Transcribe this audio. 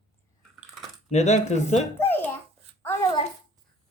Neden kızdı? Ya. Ona bak.